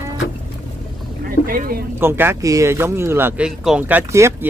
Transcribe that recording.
Con cá kia giống như là cái con cá chép vậy.